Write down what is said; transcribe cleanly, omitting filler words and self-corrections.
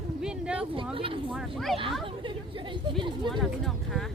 วินเด้อหัววินหัวล่ะพี่น้องเนาะ วินหัวล่ะพี่น้องคะ